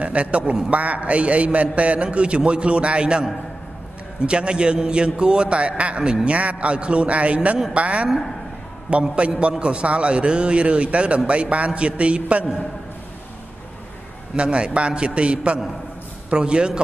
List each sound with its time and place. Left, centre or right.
0.0 s a man's voice: right
14.3 s a man's voice: right